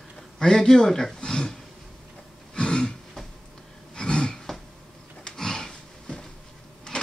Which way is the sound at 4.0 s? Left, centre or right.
Centre.